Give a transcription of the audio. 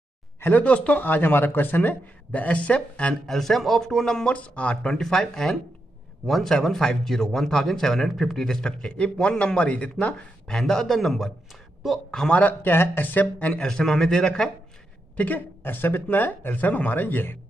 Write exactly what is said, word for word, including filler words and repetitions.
Hello दोस्तों, आज हमारा क्वेश्चन है the H C F and L C M of two numbers are twenty five and one seven five zero one thousand seven hundred fifty respectively. If one number is इतना find the other number. तो हमारा क्या है, H C F and L C M हमें दे रखा है, ठीक है। H C F इतना है, L C M हमारा ये है।